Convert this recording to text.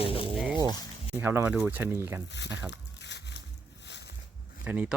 นี่ครับเรามาดูชะนีกันนะครับ ชะนีต้น